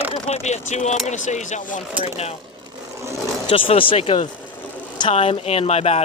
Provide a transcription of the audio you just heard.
Anchor point be at 2. I'm going to say he's at 1 for right now. Just for the sake of time and my battery.